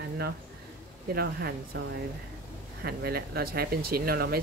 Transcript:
เนาะ ที่เราหั่นซอย หั่นไว้แล้วเราใช้เป็นชิ้นเราไม่